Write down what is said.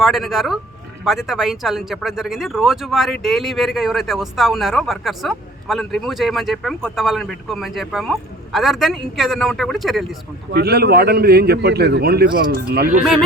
Warden గారు బాధ్యత వహించాలని చెప్పడం జరిగింది. రోజువారీ డైలీ వేరుగా ఎవరైతే వస్తూ ఉన్నారో వర్కర్స్ వాళ్ళని రిమూవ్ చేయమని చెప్పాము, కొత్త వాళ్ళని పెట్టుకోమని చెప్పాము. అదర్ then ఇంకేదైనా ఉంటే కూడా చర్యలు తీసుకుంటాం. పిల్లలు వార్డెన్ మీద ఏం చెప్పట్లేదు, ఓన్లీ నలుగురు.